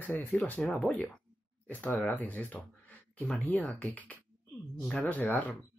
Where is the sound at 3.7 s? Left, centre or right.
Left.